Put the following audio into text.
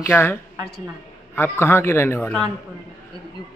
क्या है? अर्चना। आप कहाँ के रहने वाले हैं? कानपुर, यूपी।